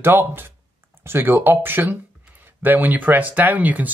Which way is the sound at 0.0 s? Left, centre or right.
Right.